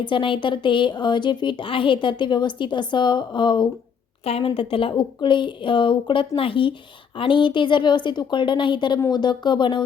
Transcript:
नाही तर ते जे पीठ आहे तर ते व्यवस्थित असं काय म्हणतात त्याला उकडत नाही आणि ते जर व्यवस्थित उकळलं नाही तर मोदक.